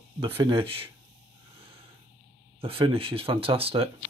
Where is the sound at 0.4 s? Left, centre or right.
Right.